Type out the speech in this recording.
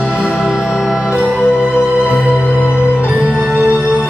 (no speech)